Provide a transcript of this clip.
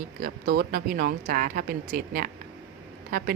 เกือบโต๊ดเนาะพี่น้องจ๋าถ้าเป็น7เนี่ย ถ้าเป็น